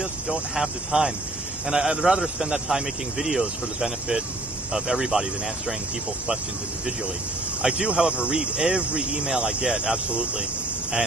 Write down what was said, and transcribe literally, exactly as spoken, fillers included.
Just don't have the time. And I'd rather spend that time making videos for the benefit of everybody than answering people's questions individually. I do, however, read every email I get, absolutely. And